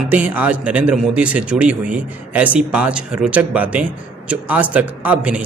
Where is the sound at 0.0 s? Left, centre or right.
Centre.